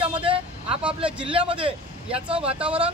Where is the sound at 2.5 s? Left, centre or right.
Centre.